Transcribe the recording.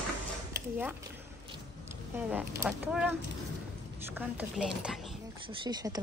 Ja. Edhe fatura. Shkojmë të blejmë tani. Kështu shishe të.